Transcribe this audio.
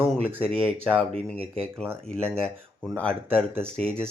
உங்களுக்கு சரியாயிடுச்சா அப்படின்னு நீங்கள் கேட்கலாம். இல்லைங்க, இன்னும் அடுத்தடுத்த ஸ்டேஜஸ்.